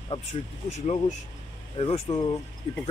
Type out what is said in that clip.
Από τους φοιτητικούς συλλόγους εδώ στο Ιπποκράτειο.